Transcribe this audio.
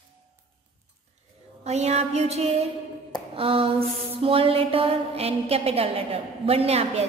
અહીંયા આપ્યું છે small letter and capital letter બંને આપ્યા.